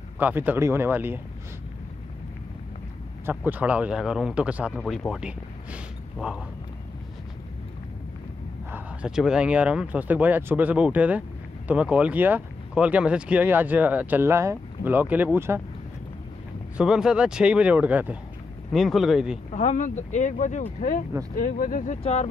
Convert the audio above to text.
काफ़ी तगड़ी होने वाली है, सब कुछ खड़ा हो जाएगा रोंगटों के साथ में पूरी बॉडी। वाह हाँ, सच्ची बताएंगे यार हम स्वस्तिक भाई आज सुबह सुबह उठे थे तो मैं कॉल किया मैसेज किया कि आज चलना है, ब्लॉग के लिए पूछा। सुबह हमसे 6 ही बजे उठ गए थे, नींद खुल गई थी। हम 1 बजे उठे, 1 बजे से 4।